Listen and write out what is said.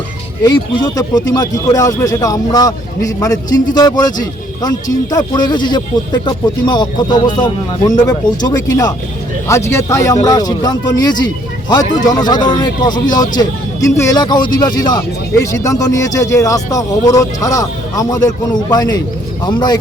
এই পুজোতে প্রতিমা কি করে আসবে সেটা আমরা মানে চিন্তিত হয়ে পড়েছি, কারণ চিন্তায় পড়ে গেছি যে প্রত্যেকটা প্রতিমা অক্ষত অবস্থা মণ্ডপে পৌঁছবে কি না। আজকে তাই আমরা সিদ্ধান্ত নিয়েছি, হয়তো জনসাধারণের একটু অসুবিধা হচ্ছে, কিন্তু এলাকা অধিবাসীরা এই সিদ্ধান্ত নিয়েছে যে রাস্তা অবরোধ ছাড়া আমাদের কোনো উপায় নেই। আমরা।